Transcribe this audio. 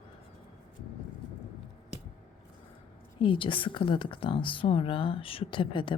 İyice sıkıladıktan sonra şu tepede.